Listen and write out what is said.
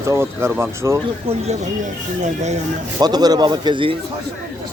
চমৎকার মাংস। কত করে বাবা কেজি?